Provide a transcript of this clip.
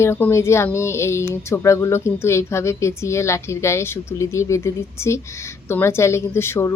এরকম এই যে আমি এই ছোবড়াগুলো কিন্তু এইভাবে পেঁচিয়ে লাঠির গায়ে সুতুলি দিয়ে বেঁধে দিচ্ছি। তোমরা চাইলে কিন্তু সরু।